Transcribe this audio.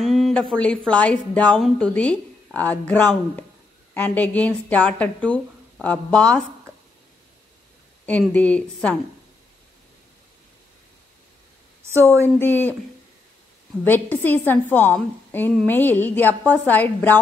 Wonderfully flies down to the ground and again started to bask in the sun. So in the wet season form, in male, the upper side brown.